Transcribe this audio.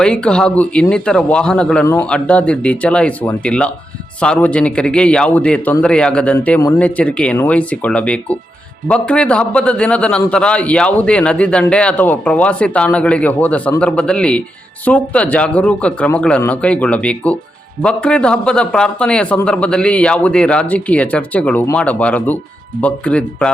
Bike ಹಾಗೂ ಇನ್ನಿತರ ವಾಹನಗಳನ್ನು ಅಡ್ಡಾದಿಡ್ಡಿ ಚಲಾಯಿಸುವಂತಿಲ್ಲ. ಸಾರ್ವಜನಿಕರಿಗೆ ಯಾವುದೇ ತೊಂದರೆಯಾಗದಂತೆ ಮುನ್ನೆಚ್ಚರಿಕೆಯನ್ನು ವಹಿಸಿಕೊಳ್ಳಬೇಕು. ಬಕ್ರೀದ್ ಹಬ್ಬದ ದಿನದ ನಂತರ ಯಾವುದೇ ನದಿ ದಂಡೆ ಅಥವಾ ಪ್ರವಾಸಿ ತಾಣಗಳಿಗೆ ಹೋದ ಸಂದರ್ಭದಲ್ಲಿ ಸೂಕ್ತ ಜಾಗರೂಕ ಕ್ರಮಗಳನ್ನು ಕೈಗೊಳ್ಳಬೇಕು. ಬಕ್ರೀದ್ ಹಬ್ಬದ ಪ್ರಾರ್ಥನೆಯ ಸಂದರ್ಭದಲ್ಲಿ ಯಾವುದೇ ರಾಜಕೀಯ ಚರ್ಚೆಗಳು ಮಾಡಬಾರದು. ಬಕ್ರೀದ್.